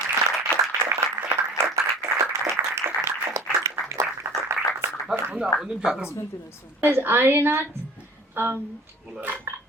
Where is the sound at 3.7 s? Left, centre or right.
Right.